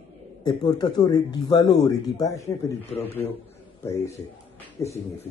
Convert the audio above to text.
È portatore di valori di pace per il proprio paese. Che significa?